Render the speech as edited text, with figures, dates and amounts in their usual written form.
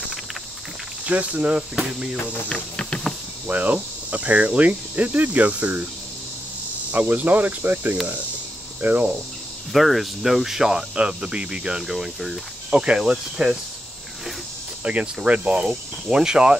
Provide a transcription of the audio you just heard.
Just enough to give me a little dribble. Well, apparently it did go through. I was not expecting that at all. There is no shot of the BB gun going through. Okay, let's test against the red bottle. One shot.